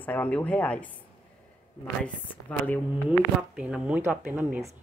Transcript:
Saiu a R$1.000. Mas valeu muito a pena, muito a pena mesmo.